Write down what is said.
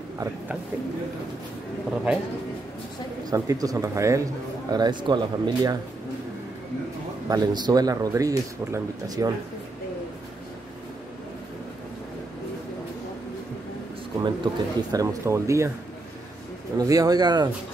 Arcángel San Rafael, Santito San Rafael. Agradezco a la familia Valenzuela Rodríguez por la invitación. Les comento que aquí estaremos todo el día. Buenos días, oiga.